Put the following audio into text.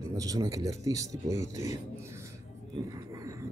Ma ci sono anche gli artisti, i poeti.